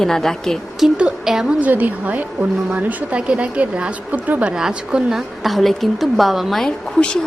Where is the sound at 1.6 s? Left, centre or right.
Right.